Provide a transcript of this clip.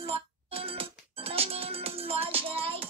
My name is Margaret.